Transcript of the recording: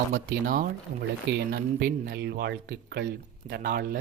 நாமத்தினால் உங்களுக்கு என் அன்பின் நல்வாழ்த்துக்கள். இந்த நாளில்.